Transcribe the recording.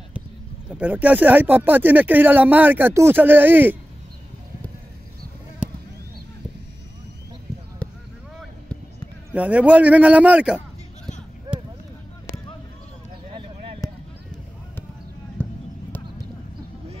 Pero ¿qué haces ahí, papá? Tienes que ir a la marca, tú sales de ahí. Ya devuelve y ven a la marca.